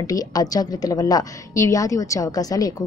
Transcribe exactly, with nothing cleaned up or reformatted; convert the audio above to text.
వంటి అజాగ్రత్తల వల్ల ఈ వ్యాధి వచ్చే అవకాశాలు ఎక్కువ.